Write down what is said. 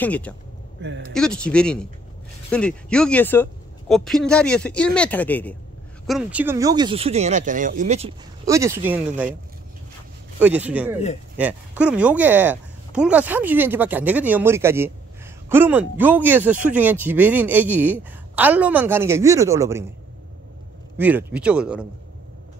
생겼죠. 네. 이것도 지베린이. 근데 여기에서 꽃핀 자리에서 1m가 돼야 돼요. 그럼 지금 여기서 수정해 놨잖아요. 이거 며칠 어제 수정한 건가요? 어제 수정. 예. 예. 그럼 요게 불과 30cm 밖에 안 되거든요. 머리까지. 그러면 여기에서 수정한 지베린 액이 알로만 가는 게 위로 올라버린 거예요. 위로, 위쪽으로 오른 거예요.